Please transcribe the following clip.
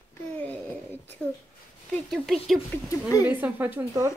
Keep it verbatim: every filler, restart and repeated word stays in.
Pitu, pitu, pitu, pitu. Nu vrei să-mi faci un tort?